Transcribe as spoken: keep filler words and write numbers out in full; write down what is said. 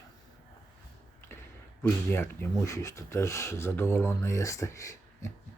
Później jak nie musisz, to też zadowolony jesteś.